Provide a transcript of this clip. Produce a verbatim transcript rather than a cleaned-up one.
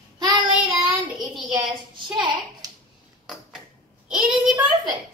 Finally, and if you guys check, it is perfect.